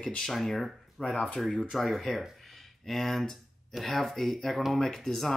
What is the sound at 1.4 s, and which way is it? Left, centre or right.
Speech, centre.